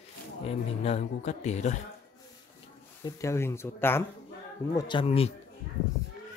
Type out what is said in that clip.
Em hình nào em cũng cắt tỉa thôi. Tiếp theo hình số 8 cũng 100.000.